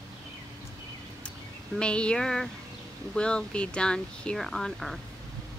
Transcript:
May your will be done here on earth.